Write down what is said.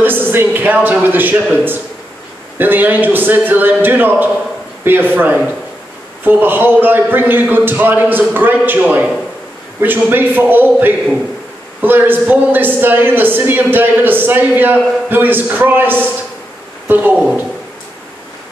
This is the encounter with the shepherds. Then the angel said to them, "Do not be afraid, for behold, I bring you good tidings of great joy, which will be for all people. For there is born this day in the city of David a Saviour who is Christ the Lord."